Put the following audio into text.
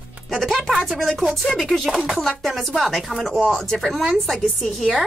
Now the PetPods are really cool too because you can collect them as well. They come in all different ones like you see here.